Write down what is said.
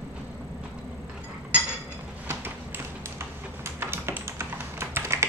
(no speech)